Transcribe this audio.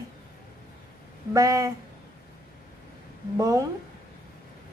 3, 4.